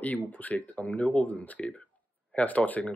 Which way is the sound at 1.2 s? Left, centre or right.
Left.